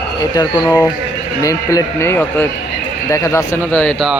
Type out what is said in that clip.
এটার কোনো name plate নেই, অতএব দেখা যাচ্ছে না যে এটা।